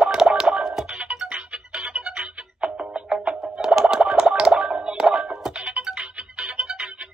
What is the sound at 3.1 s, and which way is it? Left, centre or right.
Music, centre.